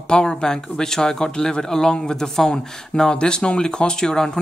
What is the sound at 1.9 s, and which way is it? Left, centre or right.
Speech, left.